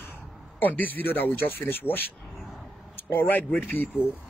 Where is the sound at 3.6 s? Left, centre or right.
Left.